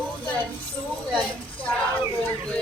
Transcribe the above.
Cudem, cudem chciałby.